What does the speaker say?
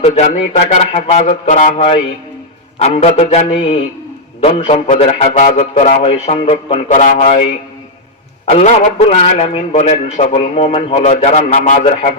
তো জানি টাকার হেফাজত করা হয়, আমরা তো জানি ধন সম্পদের হেফাজত করা হয়, সংরক্ষণ করা হয়। আল্লাহ রাব্বুল আলামিন বলেন, সফল মুমিন হলো যারা নামাজের।